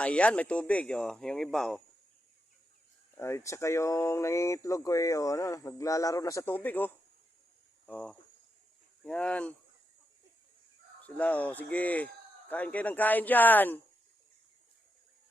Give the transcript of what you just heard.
Ayan, may tubig, oh. Yung iba, oh. Ay, tsaka yung nangingitlog ko, eh, oh, ano, naglalaro na sa tubig, oh. Oh. Yan. Sila, oh. Sige. Kain kayo ng kain dyan.